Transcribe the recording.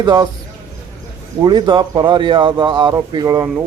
ಉಳಿದ ಪರಾರಿಯಾದ ಆರೋಪಿಗಳನ್ನು.